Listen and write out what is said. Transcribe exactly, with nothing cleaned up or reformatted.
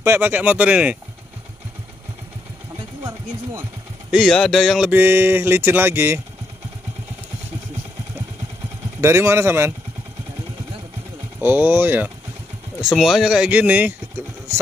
Capek pakai motor ini. Sampai keluar gini semua. Iya, ada yang lebih licin lagi. Dari mana sampean? Dari dalam. Oh ya. Semuanya kayak gini.